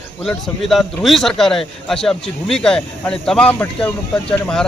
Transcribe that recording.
उलट संविधान द्रोही सरकार आहे, अशी आमची भूमिका आहे. आणि तमाम भटक्या विमुक्तांची आणि महाराष्ट्र.